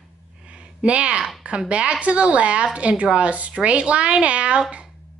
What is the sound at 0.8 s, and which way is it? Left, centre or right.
A woman's voice, right.